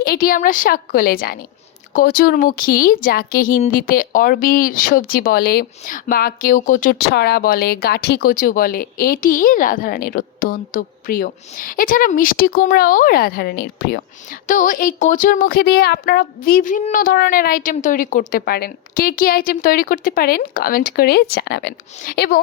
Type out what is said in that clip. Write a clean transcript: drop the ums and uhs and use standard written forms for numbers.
এটি আমরা সকলে জানি। কচুরমুখী, যাকে হিন্দিতে অরবির সবজি বলে বা কেউ কচুর ছড়া বলে, গাঠি কচু বলে, এটি রাধারানীর অত্যন্ত প্রিয়। এছাড়া মিষ্টি কুমড়াও রাধারানীর প্রিয়। তো এই কচুর মুখে দিয়ে আপনারা বিভিন্ন ধরনের আইটেম তৈরি করতে পারেন। কে কী আইটেম তৈরি করতে পারেন কমেন্ট করে জানাবেন। এবং